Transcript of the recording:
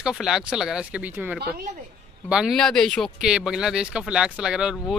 का फ्लैग सा लग रहा है इसके बीच में मेरे को। बांग्लादेश, ओके, बांग्लादेश का फ्लैग सा लग रहा है। और वो